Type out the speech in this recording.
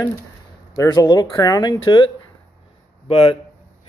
There's a little crowning to it, but